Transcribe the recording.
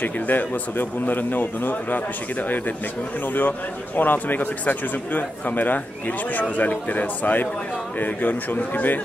Şekilde basılıyor. Bunların ne olduğunu rahat bir şekilde ayırt etmek mümkün oluyor. 16 megapiksel çözünürlüklü kamera gelişmiş özelliklere sahip. Görmüş olduğunuz gibi.